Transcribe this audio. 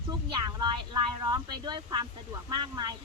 ทุกอย่างรายล้อมไปด้วยความสะดวกมากมาย